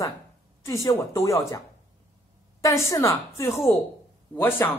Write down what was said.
这些我都要讲。但是呢，最后我想。